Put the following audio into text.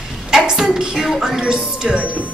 X and Q understood.